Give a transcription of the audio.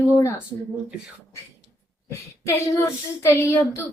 కూడా అసలు తెలియొద్దు, తెలియొద్దు.